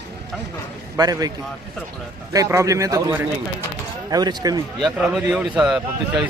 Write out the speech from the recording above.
बऱ्यापैकी. काही प्रॉब्लेम येतो? ॲव्हरेज कमी. एकरामध्ये एवढी फक्त 40.